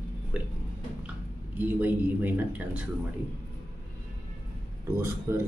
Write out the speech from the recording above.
Y. ಈ Y ಈ ವೈನ cancel ಮಾಡಿ. Dou square.